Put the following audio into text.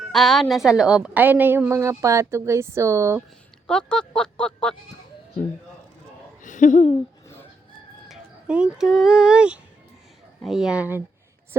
Ah, nasa loob. Ayan na yung mga pato, guys. So, kwak, kwak, kwak, kwak, kwak. Thank you. Ayan.